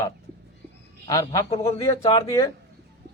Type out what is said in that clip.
আর ভাগ করবো কত দিয়ে? 4 দিয়ে।